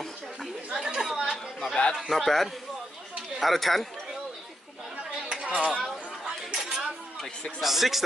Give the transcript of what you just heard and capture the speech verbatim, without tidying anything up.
Not bad. Not bad. Out of ten? Oh. Like six, seven. Six.